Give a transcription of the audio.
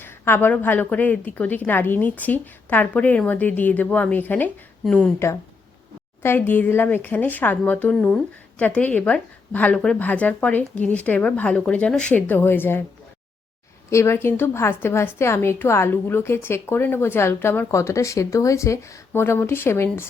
আবারও ভালো করে এদিক ওদিক নাড়িয়ে নিচ্ছি। তারপরে এর মধ্যে দিয়ে দেবো আমি এখানে নুনটা। তাই দিয়ে দিলাম এখানে স্বাদ মতো নুন, যাতে এবার ভালো করে ভাজার পরে জিনিসটা এবার ভালো করে যেন সেদ্ধ হয়ে যায়। এবার কিন্তু ভাজতে ভাজতে আমি একটু আলুগুলোকে চেক করে নেবো যে আলুটা আমার কতটা সেদ্ধ হয়েছে। মোটামুটি 7।